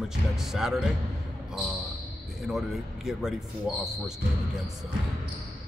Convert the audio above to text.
Next Saturday in order to get ready for our first game against.